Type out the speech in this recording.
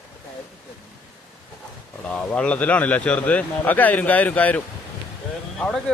എടാ, വെള്ളത്തിലാണല്ലേ ചെറുത്. ആ കയറും കയറും കയറും. അവിടെ.